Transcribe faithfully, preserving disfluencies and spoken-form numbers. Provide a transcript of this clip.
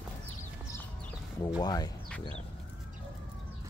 Well, why? Yeah.